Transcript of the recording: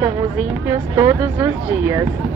Com os ímpios todos os dias.